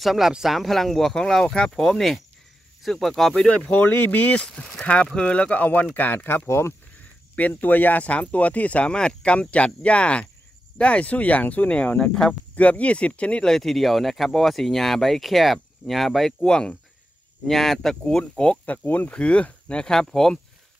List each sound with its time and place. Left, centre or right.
0.0 s speech: centre
0.6 s speech: centre
3.4 s speech: left
5.9 s speech: left
7.0 s speech: left
12.1 s speech: centre
12.5 s speech: left
13.5 s speech: centre
16.4 s speech: centre
17.5 s speech: centre
18.3 s speech: centre
18.7 s speech: left; by 20.3 s centre